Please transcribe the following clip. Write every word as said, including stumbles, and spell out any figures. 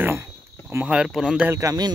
Vamos a ver por dónde es el camino.